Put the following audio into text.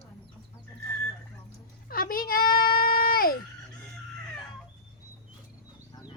อาบิงเอ้ย